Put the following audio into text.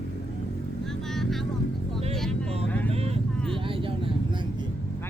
มาหาหมองของเนี่ย นี่ไอ้เจ้าน่ะนั่งกิน